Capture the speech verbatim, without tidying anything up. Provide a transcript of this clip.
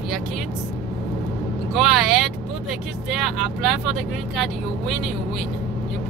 Your kids, go ahead, put the kids there, apply for the green card. You win, you win. You.